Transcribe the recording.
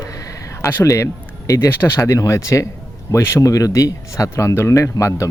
আসলে এই দেশটা স্বাধীন হয়েছে বৈষম্য বিরোধী ছাত্র আন্দোলনের মাধ্যমে।